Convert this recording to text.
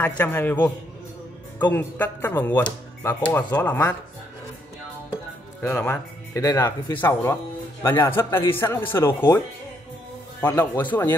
220V, công tắc tắt vào nguồn và có quạt gió làm mát. Gió làm mát. Thì đây là cái phía sau của nó. Và nhà sản xuất đã ghi sẵn cái sơ đồ khối hoạt động của súp là như.